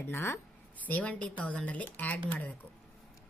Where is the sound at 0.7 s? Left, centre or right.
Left.